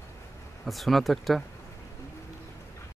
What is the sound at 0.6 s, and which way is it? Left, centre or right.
Speech, centre.